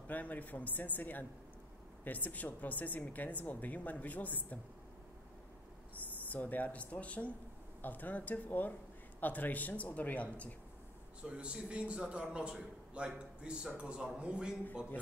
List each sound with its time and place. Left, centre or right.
0.1 s a woman's voice: left
6.3 s a woman's voice: left
11.2 s a man's voice: centre